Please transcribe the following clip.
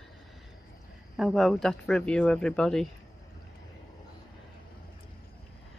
How about that for a view, everybody?